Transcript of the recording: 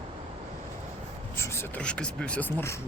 Щось я трошки збився з маршруту.